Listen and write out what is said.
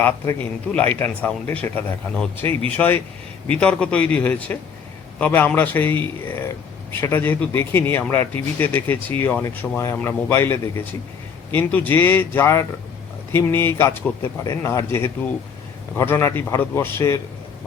রাত্রে কিন্তু light and সাউন্ডে সেটা দেখানো হচ্ছে। এই বিষয়ে বিতর্ক তৈরি হয়েছে, তবে আমরা সেটা যেহেতু দেখিনি, আমরা টিভিতে দেখেছি, অনেক সময় আমরা মোবাইলে দেখেছি, কিন্তু যে যার থিম নিয়েই কাজ করতে পারেন। আর যেহেতু ঘটনাটি ভারতবর্ষের